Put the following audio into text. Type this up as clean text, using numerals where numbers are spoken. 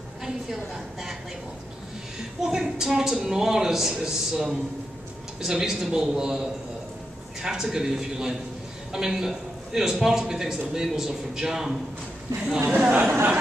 How do you feel about that label? Well, I think tartan noir is a reasonable category, if you like. I mean, you know, as part of me thinks that labels are for jam.